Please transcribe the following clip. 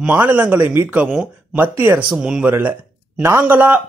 மாநிலங்களை மீட்கவும் மத்திய அரசு முன்வரல. நாங்களா